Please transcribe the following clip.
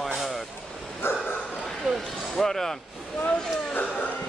I heard. Good. Well done. Well done.